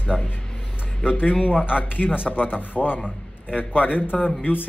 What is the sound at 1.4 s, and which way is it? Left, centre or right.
Speech, left.